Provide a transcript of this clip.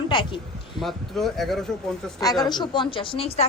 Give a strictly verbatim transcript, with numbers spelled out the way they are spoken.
একই। মাত্র এগারোশো পঞ্চাশ টাকা। এগারোশো পঞ্চাশ। নেক্সট।